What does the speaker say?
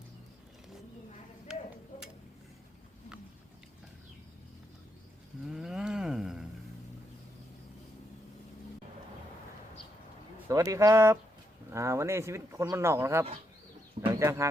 สวัสดีครับ วันนี้ชีวิตคนบ้านนอกนะครับ หลังจากห่าง